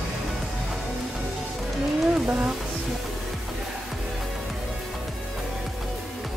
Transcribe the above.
Mailbox.